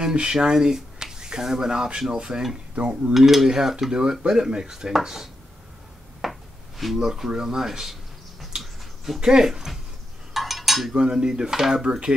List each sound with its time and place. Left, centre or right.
0.0 s speech: right
2.7 s cutlery: right
3.1 s cutlery: centre
3.4 s speech: centre
6.2 s a sound: centre
7.0 s speech: centre
8.5 s finger snapping: centre
9.2 s speech: centre
10.3 s a sound: centre
10.9 s speech: centre